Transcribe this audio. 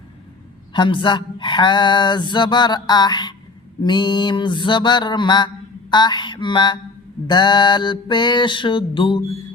হামজা হা জবর আহ, মিম জবর মা, আহমা, দাল পেশ দু।